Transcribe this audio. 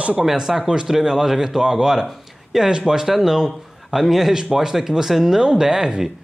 Posso começar a construir minha loja virtual agora? E a resposta é não. A minha resposta é que você não deve.